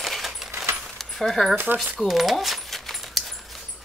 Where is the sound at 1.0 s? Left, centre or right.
Centre.